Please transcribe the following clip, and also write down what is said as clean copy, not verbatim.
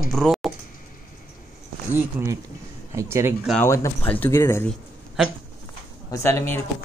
Bro, एक minute. रे गावात ना फालतूगिरी झाली. हट हो साले मेरे को.